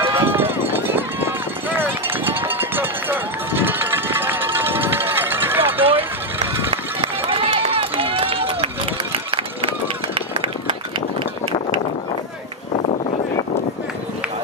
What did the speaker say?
Good job, boys.